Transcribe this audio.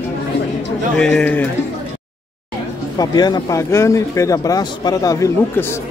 Fabiana Pagani pede abraço para Davi Lucas.